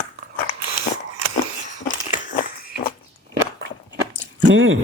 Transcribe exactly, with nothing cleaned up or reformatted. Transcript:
Mm.